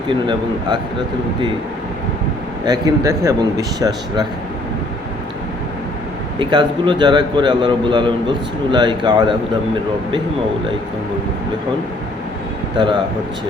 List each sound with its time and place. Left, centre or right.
0.1 s a man's voice: centre
2.6 s speech: centre
6.4 s a man's voice: centre
12.7 s a man's voice: centre